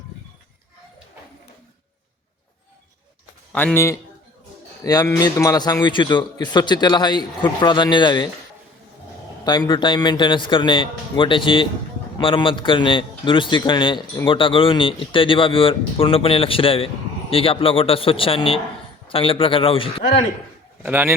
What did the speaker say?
आणि या मी तुम्हाला सांगू इच्छितो की स्वच्छतेलाही खूप प्राधान्य द्यावे. Time to time maintenance करणे, गोट्याची मरम्मत करणे, दुरुस्ती करणे, गोटा गळवणे इत्यादी बाबीवर पूर्णपणे लक्ष द्यावे, जे की आपला गोटा स्वच्छ आणि चांगल्या प्रकारे राहू शकेल. राणी.